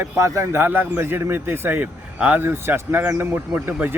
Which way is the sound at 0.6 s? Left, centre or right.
Right.